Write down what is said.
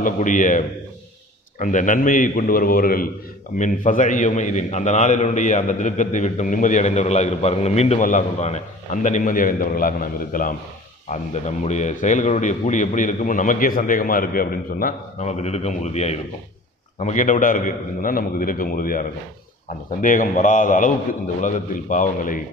சொல்லக்கூடிய அந்த நன்மையை கொண்டு வருபவர்கள் மின் ஃபஸஇ யௌமைதின், அந்த நாளினுடைய அந்த திடுக்கத்தை விட்டும் நிம்மதி அடைந்தவர்களாக இருப்பார்கள். மீண்டும் அல்லாஹ் சொல்கிறானே, அந்த நிம்மதி அடைந்தவர்களாக நாம் இருக்கலாம். அந்த நம்முடைய செயல்களுடைய கூலி எப்படி இருக்குமோ நமக்கே சந்தேகமாக இருக்குது அப்படின்னு சொன்னால் நமக்கு திடுக்கம் உறுதியாக இருக்கும். நமக்கே டவுட்டாக இருக்குது அப்படின்னு சொன்னால் நமக்கு திடுக்கம் உறுதியாக இருக்கும். அந்த சந்தேகம் வராத அளவுக்கு இந்த உலகத்தில் பாவங்களை